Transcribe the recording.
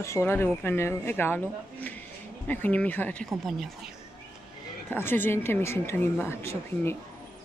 Sola devo prendere un regalo e quindi mi farete compagnia voi. Però c'è gente e mi sento in imbarazzo, quindi.